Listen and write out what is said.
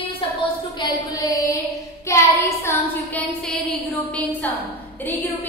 You supposed to calculate carry sums, you can say regrouping sum. Regrouping.